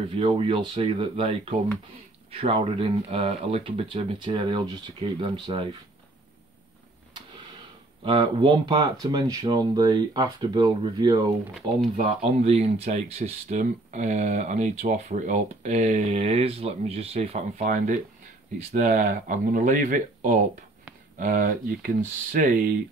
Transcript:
Review, you'll see that they come shrouded in a little bit of material just to keep them safe. One part to mention on the Afterbuild review on the intake system, I need to offer it up, is, let me just see if I can find it. It's there. I'm going to leave it up. You can see